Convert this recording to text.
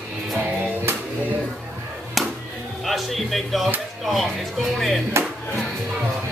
I see you, big dog. It's gone. It's going in.